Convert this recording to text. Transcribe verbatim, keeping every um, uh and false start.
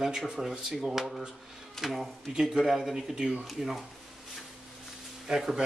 Adventure for the single rotors. You know, you get good at it, then you could do, you know, acrobatic.